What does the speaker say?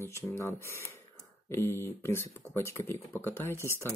Ничего не надо. И, в принципе, покупайте копейку, покатайтесь так.